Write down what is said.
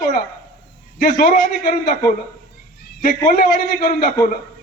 तोडा. जे जोरवानी करून दाखवलं, जे कोल्हेवाडीने करून दाखवलं.